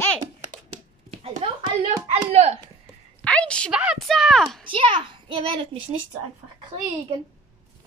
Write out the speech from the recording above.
Ey. Hallo, hallo, hallo. Ein Schwarzer! Tja, ihr werdet mich nicht so einfach kriegen.